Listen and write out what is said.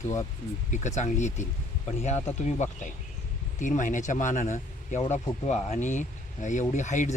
किंवा पिकं चांगली येतील. पण ह्या आता तुम्ही बघताय, 3 महिन्याच्या मानानं एवढा फुटवा आणि एवढी हाईट.